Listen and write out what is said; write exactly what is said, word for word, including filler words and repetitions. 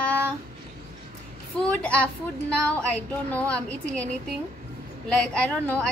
Uh, food, uh, food now, I don't know. I'm eating anything. Like, I don't know. I